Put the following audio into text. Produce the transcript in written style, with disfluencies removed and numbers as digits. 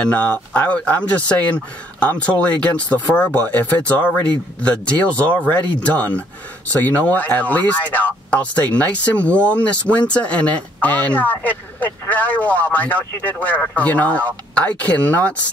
And I'm just saying, I'm totally against the fur, but if it's already, the deal's already done. So you know what? At least I'll stay nice and warm this winter in it. Oh, yeah, it's very warm. I know she did wear it for a while. I cannot.